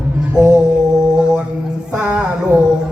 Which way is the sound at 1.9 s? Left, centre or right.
Centre.